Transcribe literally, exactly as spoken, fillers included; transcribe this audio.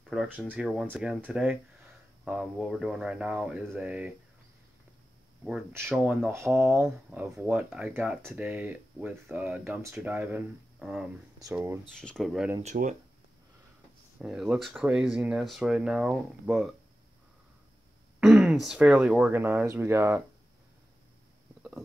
Productions here once again today. Um, what we're doing right now is a we're showing the haul of what I got today with uh, dumpster diving. Um, so let's just go right into it. It looks craziness right now, but it's fairly organized. We got